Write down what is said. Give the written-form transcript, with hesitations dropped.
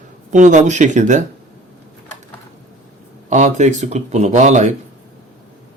Bunu da bu şekilde artı eksi kutbunu bağlayıp.